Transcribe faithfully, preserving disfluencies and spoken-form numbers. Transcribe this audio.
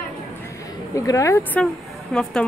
Играются в автомобиле.